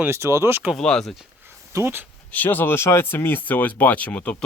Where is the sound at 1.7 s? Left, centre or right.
Right.